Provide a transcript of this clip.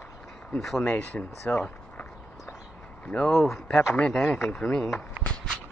Inflammation, so no peppermint anything for me.